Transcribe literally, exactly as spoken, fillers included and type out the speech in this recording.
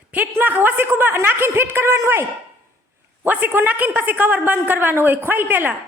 ફીટમાં ઓસીકું બ- નાખીને ફિટ કરવાનું હોય. ઓસીકું નાખીને પછી કવર બંધ કરવાનું હોય. ખોલ પેલા.